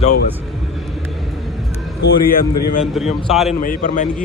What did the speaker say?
जाओ बस। कोरियम एंथ्रियम सारे में ही, पर मैं इनकी।